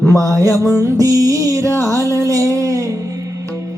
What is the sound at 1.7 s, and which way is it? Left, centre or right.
Music, left.